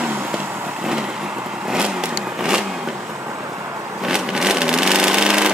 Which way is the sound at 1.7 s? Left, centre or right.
Centre.